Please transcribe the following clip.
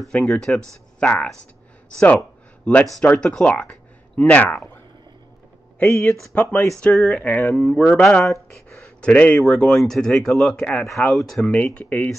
Fingertips fast. So, let's start the clock now. Hey, it's Puppmeister, and we're back. Today we're going to take a look at how to make a